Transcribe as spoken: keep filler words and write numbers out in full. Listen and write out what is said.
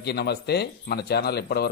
నమస్తే. మన ఛానల్ ఇప్పటివరకు.